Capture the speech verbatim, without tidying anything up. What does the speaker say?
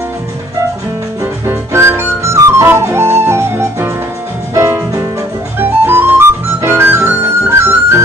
(no speech)